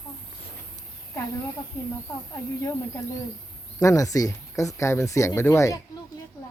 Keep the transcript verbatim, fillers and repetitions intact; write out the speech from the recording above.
กลายเป็นว่าป้าฟินมาเฝ้าอายุเยอะเหมือนกันเลย นั่นน่ะสิ ก็กลายเป็นเสี่ยงไปด้วย เรียกลูกเรียกหลาน